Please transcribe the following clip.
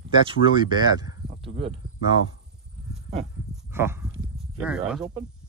That's really bad. Not too good. No. Huh. Huh. Do you have your eyes open?